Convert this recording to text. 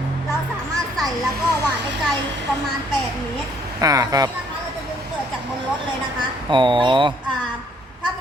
เราสามารถใส่แล้วก็หว่านได้ไกลประมาณ 8 เมตร ครับ นะคะเราจะดึงเปิดจากบนรถเลยนะคะ อ๋อ ถ้า